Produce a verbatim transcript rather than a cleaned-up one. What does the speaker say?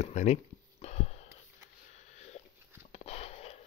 Meni.